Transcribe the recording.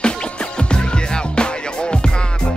Take it out by all kinds of.